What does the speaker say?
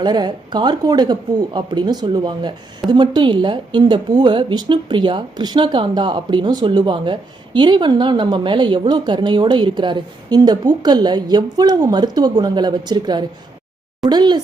மலர கார்கோடக பூ அப்படின்னு சொல்லுவாங்க. அது மட்டும் இல்லை, இந்த பூவை விஷ்ணுபிரியா, கிருஷ்ணகாந்தா அப்படின்னு சொல்லுவாங்க. இறைவன் தான் நம்ம மேல எவ்வளோ கருணையோட இருக்கிறாரு. இந்த பூக்கள்ல எவ்வளவு மருத்துவ குணங்களை வச்சிருக்கிறாரு. உடல்ல